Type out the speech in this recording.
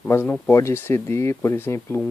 Mas não pode exceder, por exemplo,